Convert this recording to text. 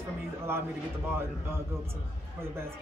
For me, allowed me to get the ball and go for the basket.